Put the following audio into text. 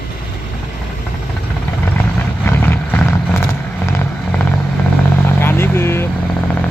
อาการนี้คือ